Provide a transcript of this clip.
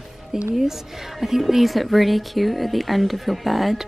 These, I think these look really cute at the end of your bed.